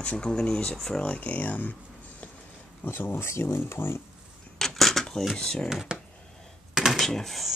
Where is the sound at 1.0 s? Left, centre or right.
Left.